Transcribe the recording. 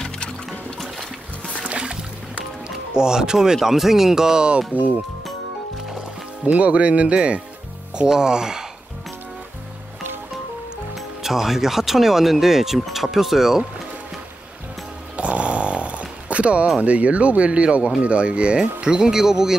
와, 처음에 남생인가 뭔가 그랬는데, 와. 자, 여기 하천에 왔는데 지금 잡혔어요. 크다. 네, 옐로우 벨리라고 합니다. 이게 붉은귀 거북이.